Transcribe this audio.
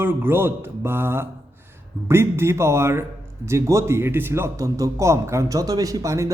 Growth বা বৃদ্ধি পাওয়ার যে গতি, এটি ছিল অত্যন্ত কম, কারণ যত বেশি পানি।